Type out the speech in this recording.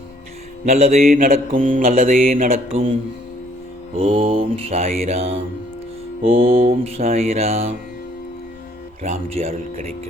நல்லதே நடக்கும், நல்லதே நடக்கும். ஓம் சாய்ராம், ஓம் சாய்ராம். ராம்ஜி அருள் கிடைக்கும்.